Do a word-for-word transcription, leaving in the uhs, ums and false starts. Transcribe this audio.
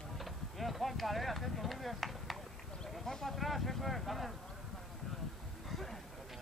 Bien, Juan, eh, atento, muy bien. Mejor para atrás, eso es. Bien.